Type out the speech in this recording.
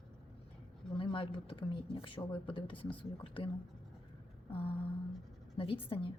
Вони мають бути помітні. Якщо ви подивитеся на свою картину на відстані,